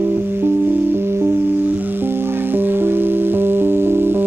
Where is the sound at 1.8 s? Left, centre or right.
Right.